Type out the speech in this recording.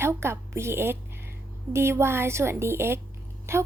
เท่ากับ vx dy ส่วน dx เท่า